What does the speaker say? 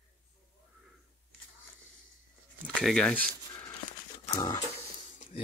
Okay, guys.